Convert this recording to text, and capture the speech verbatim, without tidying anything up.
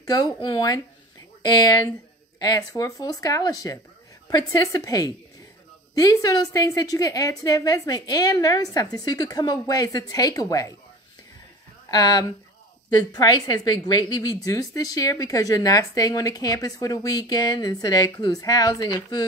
Go on and ask for a full scholarship. Participate. These are those things that you can add to that resume and learn something so you could come away. It's a takeaway. Um, the price has been greatly reduced this year because you're not staying on the campus for the weekend. And so that includes housing and food.